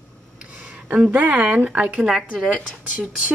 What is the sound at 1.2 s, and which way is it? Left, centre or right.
Speech, right.